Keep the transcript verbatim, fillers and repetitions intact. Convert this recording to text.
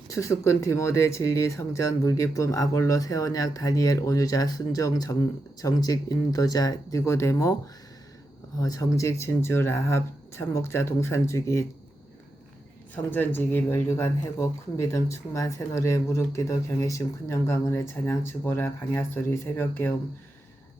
추수꾼, 디모데, 진리, 성전, 물기쁨, 아볼로, 새언약, 다니엘, 온유자, 순종, 정, 정직, 인도자, 니고데모, 어, 정직, 진주, 라합, 참목자, 동산주기, 성전지기, 면류관, 회복, 큰믿음, 충만, 새노래, 무릎기도, 경외심, 큰 영광, 은혜, 찬양, 주보라, 광야소리, 새벽깨움.